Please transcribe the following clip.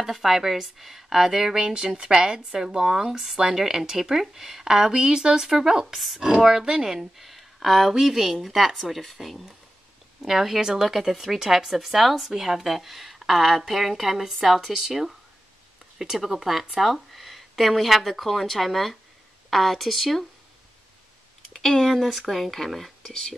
The fibers, they're arranged in threads. They're long, slender, and tapered. We use those for ropes or linen, weaving, that sort of thing. Now here's a look at the three types of cells. We have the parenchyma cell tissue, your typical plant cell. Then we have the collenchyma tissue and the sclerenchyma tissue.